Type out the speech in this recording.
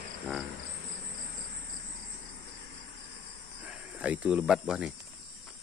Hari tu lebat buah ni.